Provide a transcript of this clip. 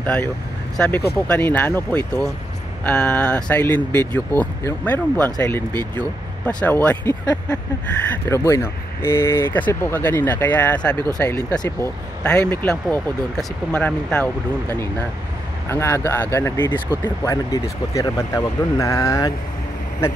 Tayo. Sabi ko po kanina, ano po ito? Silent video po. Mayroon ba ang silent video? Pasaway. Pero boy, no. Eh, kasi po kaganina, kaya sabi ko silent kasi po, tahimik lang po ako doon kasi po maraming tao doon kanina. Ang aga-aga, nagdidiskutir po, ay nagdidiskutir bang tawag doon?